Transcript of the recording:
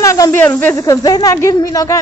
Not gonna be able to visit because they're not giving me no.